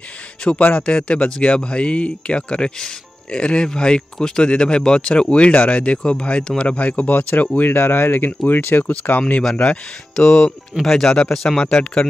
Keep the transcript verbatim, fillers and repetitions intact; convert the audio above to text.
Super आते आते बच गया भाई, क्या करे। अरे भाई कुछ तो दे दे भाई, बहुत सारा विल्ड आ रहा है। देखो भाई तुम्हारा भाई को बहुत सारा विल्ड आ रहा है, लेकिन विल्ड से कुछ काम नहीं बन रहा है। तो भाई ज़्यादा पैसा मत ऐड करना।